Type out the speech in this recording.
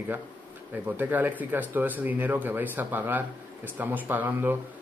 La hipoteca eléctrica es todo ese dinero que vais a pagar, que estamos pagando.